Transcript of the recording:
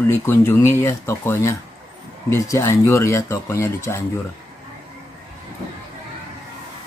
Dikunjungi ya tokonya di Cianjur ya, tokonya di Cianjur.